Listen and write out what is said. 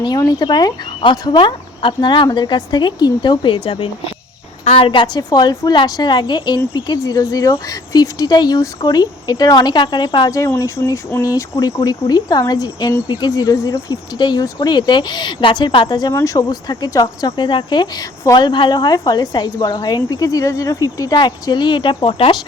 বানিয়েও নিতে পারেন, অথবা আপনারা আমাদের কাছ থেকে কিনতেও পেয়ে যাবেন। আর গাছে ফল ফুল আসার আগে NPK 0050টা ইউজ করি। এটার অনেক আকারে পাওয়া যায়, 19 19 19, 20 20 20। তো আমরা NPK 0050টা ইউজ করি। এতে গাছের পাতা যেমন সবুজ থাকে, চকচকে থাকে, ফল ভালো হয়, ফলের সাইজ বড় হয়। NPK 0050টা অ্যাকচুয়ালি এটা পটাশ।